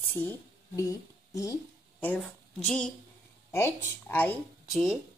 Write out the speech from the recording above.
C, D, E, F, G, H, I, J.